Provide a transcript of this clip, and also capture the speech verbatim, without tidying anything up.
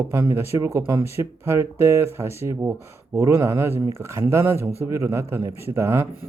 곱합니다. 십을 곱하면 십팔 대 사십오. 뭐로 나눠집니까? 간단한 정수비로 나타냅시다.